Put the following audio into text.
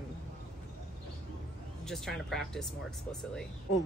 Just trying to practice more explicitly.